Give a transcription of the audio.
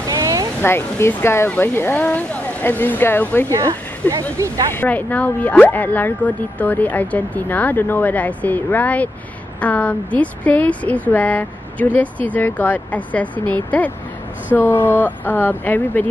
Like this guy over here and this guy over here. Right now we are at Largo di Torre Argentina. Don't know whether I say it right. This place is where Julius Caesar got assassinated. So everybody